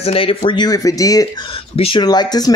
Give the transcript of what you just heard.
Resonated for you. If it did, be sure to like this.